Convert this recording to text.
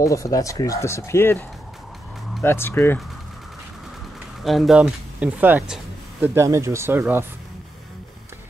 Holder for that screw's disappeared. That screw. And in fact, the damage was so rough.